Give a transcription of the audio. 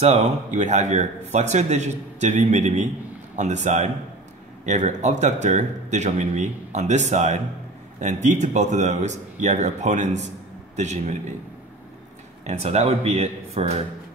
So you would have your flexor digiti minimi on this side, you have your abductor digiti minimi on this side, and deep to both of those, you have your opponens digiti minimi. And so that would be it for